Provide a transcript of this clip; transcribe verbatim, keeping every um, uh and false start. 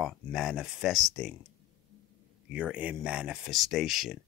Manifesting. You're in manifestation.